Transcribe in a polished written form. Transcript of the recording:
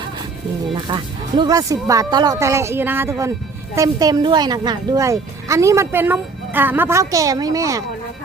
นี่นะคะ ลูกละ10 บาทตลอดแต่ละอยู่นะคะ ทุกคนเต็มเต็มๆด้วยหนักๆด้วย อันนี้มันเป็นมะพร้าวแก่ไหมแม่